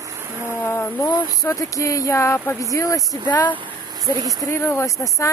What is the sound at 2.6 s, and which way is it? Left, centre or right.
Speech, left.